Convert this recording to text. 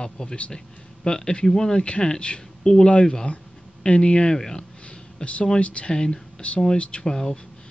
Obviously. But if you want to catch all over any area, a size 10, a size 12,